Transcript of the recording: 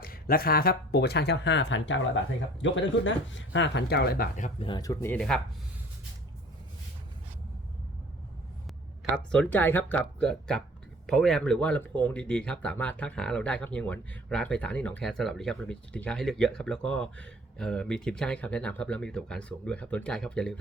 ราคาครับโปรโมชั่นครับ5,900 บาทให้ครับยกไปทั้งชุดนะ 5,900 บาทนะครับชุดนี้นะครับ ครับสนใจครับกับ power amp หรือว่าลำโพงดีๆครับสามารถทักหาเราได้ครับเฮียหงวนร้านไฟสารที่หนองแคสลับดีครับเรามีสินค้าให้เลือกเยอะครับแล้วก็ มีทีมช่างให้คำแนะนำครับแล้วมีประสบการณ์สูงด้วยครับสนใจครับอย่าลืม